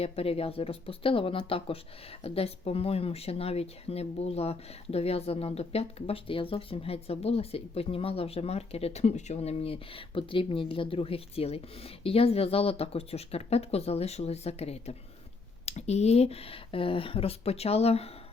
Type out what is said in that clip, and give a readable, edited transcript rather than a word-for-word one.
Я перев'язую, розпустила, вона також десь, по-моєму, ще навіть не була дов'язана до п'ятки. Бачите, я зовсім геть забулася і познімала вже маркери, тому що вони мені потрібні для других цілей. І я зв'язала також цю шкарпетку, залишилось закрите. І розпочала.